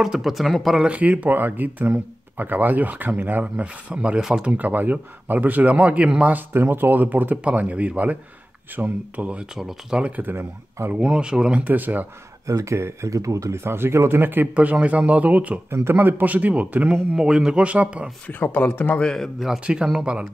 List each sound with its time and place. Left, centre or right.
0.0 s speech: centre
0.8 s speech: centre
9.6 s speech: centre
10.1 s speech: right
11.0 s speech: centre
12.4 s speech: right
15.7 s speech: right; by 18.1 s centre
18.2 s speech: left
18.9 s speech: centre
19.6 s speech: centre